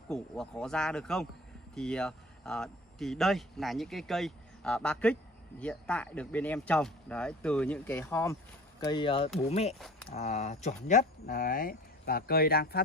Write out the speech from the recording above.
Củ có ra được không? Thì đây là những cái cây ba kích hiện tại được bên em trồng đấy, từ những cái hom cây bố mẹ chuẩn nhất đấy, và cây đang phát.